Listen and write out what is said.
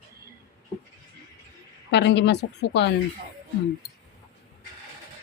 Para hindi masuksukan.